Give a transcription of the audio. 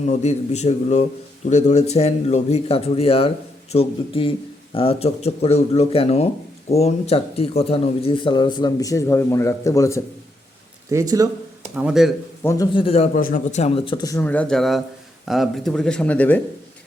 নদীর বিষয়গুলো তুলে ধরেছেন? লোভী কাঠুরিয়ার চোখ দুটি চকচক করে উঠল কেন? কোন চারটি কথা নবীজি সাল্লাল্লাহু আলাইহি সাল্লাম বিশেষভাবে মনে রাখতে বলেছেন? তো এই ছিল আমাদের পঞ্চম শ্রেণীতে যারা পড়াশোনা করছে, আমাদের ছোট্ট শ্রেণীরা যারা বৃত্তি পরীক্ষার সামনে দেবে।